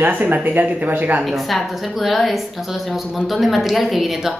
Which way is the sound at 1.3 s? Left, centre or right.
Centre.